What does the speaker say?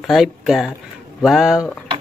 5 car. Wow.